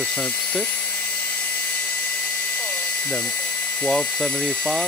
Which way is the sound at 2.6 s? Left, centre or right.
Centre.